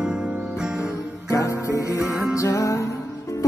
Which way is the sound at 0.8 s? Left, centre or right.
Left.